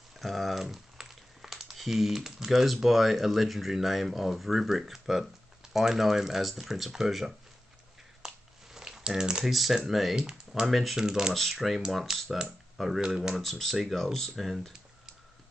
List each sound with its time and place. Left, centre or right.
0.2 s speech: centre
8.7 s crumpling: centre
9.4 s speech: centre
11.3 s speech: centre
13.0 s speech: centre
13.3 s speech: centre